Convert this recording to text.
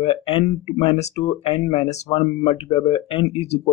N minus 2 n minus 1 multiplied by n is equal.